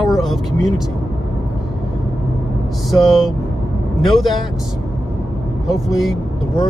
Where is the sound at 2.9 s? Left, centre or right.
Centre.